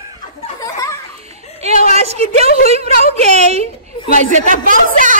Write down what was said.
Eu acho que deu ruim pra alguém. Mas você tá pausado.